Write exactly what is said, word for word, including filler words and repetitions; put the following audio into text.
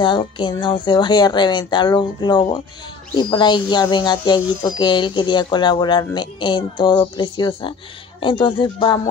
Que no se vaya a reventar los globos. Y por ahí ya ven a Tiaguito que él quería colaborarme en todo, preciosa. Entonces vamos.